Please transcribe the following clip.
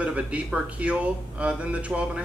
Bit of a deeper keel than the 12.5.